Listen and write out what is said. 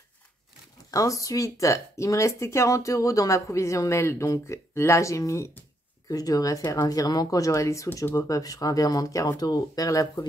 Ensuite, il me restait 40 € dans ma provision mail. Donc là, j'ai mis que je devrais faire un virement. Quand j'aurai les sous de Shopopop, je ferai un virement de 40 € vers la provision.